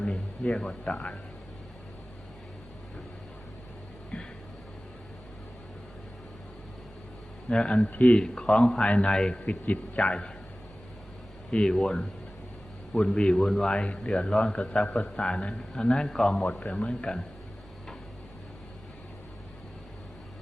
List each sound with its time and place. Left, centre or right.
0.0 s speech: centre
4.1 s a sound: centre
7.5 s speech: centre
11.5 s speech: centre
13.7 s speech: centre